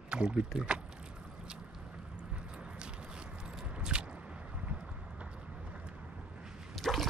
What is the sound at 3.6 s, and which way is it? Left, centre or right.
Squish, right.